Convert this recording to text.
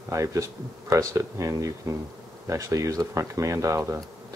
I just press it and you can actually use the front command dial to